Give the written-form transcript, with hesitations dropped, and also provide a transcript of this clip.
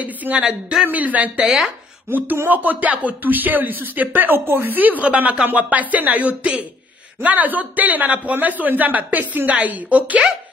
Ayebisi ngai na 2021 mutu moko te akotouche yo lisusu te, mpe okovivre bamakambo ya passé na yo te. Ngai nazotelema na promesse oyo Nzambe apesi ngai, ok?